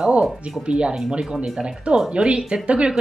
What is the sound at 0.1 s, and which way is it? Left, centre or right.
Speech, right.